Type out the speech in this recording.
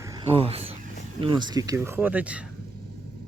Ось. Ну, наскільки виходить.